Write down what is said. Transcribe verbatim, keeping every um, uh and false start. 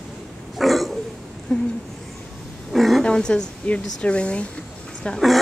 That one says, you're disturbing me. Stop.